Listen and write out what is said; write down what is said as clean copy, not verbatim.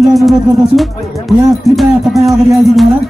अनुरोध गर्दछु, यहाँ कृपया तपाईँ अगाडि आइदिनु होला।